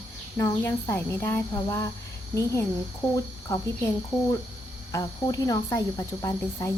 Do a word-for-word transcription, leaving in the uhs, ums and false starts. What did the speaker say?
น้องยังใส่ไม่ได้เพราะว่านี่เห็นคู่ของพี่เพนคู่ เอ่อคู่ที่น้องใส่อยู่ปัจจุบันเป็นไซส์